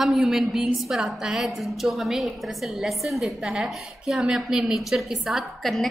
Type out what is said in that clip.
हम human beings पर आता है, जो हमें एक तरह से लेसन देता है कि हमें अपने नेचर के साथ कनेक्ट।